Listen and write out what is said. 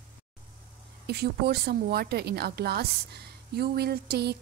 If you pour some water in a glass, you will take